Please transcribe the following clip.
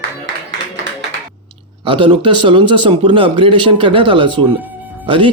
आता नुकतंच सलूनचं संपूर्ण अपग्रेडेशन करण्यात आलं असून अधिक.